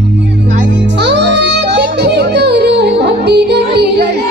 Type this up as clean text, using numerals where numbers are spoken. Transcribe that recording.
ଦେଖି ତୋର ନଟି ନଟି।